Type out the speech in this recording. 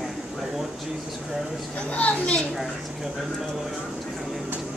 I want Jesus Christ to come into my life.